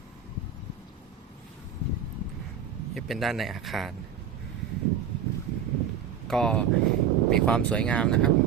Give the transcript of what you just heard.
นี่เป็นด้านในอาคาร ก็ มีความสวยงามนะครับ